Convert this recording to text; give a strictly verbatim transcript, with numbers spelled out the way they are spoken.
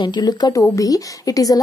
You look at O B, it is a.